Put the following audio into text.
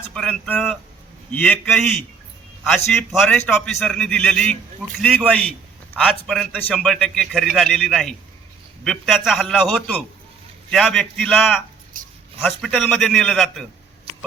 आजपर्यंत एकही अशी फॉरेस्ट ऑफिसरनी दिलेली कुठलीही ग्वाही आजपर्यंत 100% खरी झालेली नाही. बिबट्याचा हल्ला होतो, त्या व्यक्तीला हॉस्पिटलमध्ये नेलं जातं.